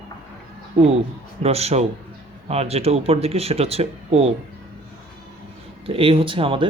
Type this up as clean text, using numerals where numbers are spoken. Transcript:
উ, হ্রস্ব উ, আর যেটা উপর দিকে সেটা হচ্ছে ও। তো এই হচ্ছে আমাদের।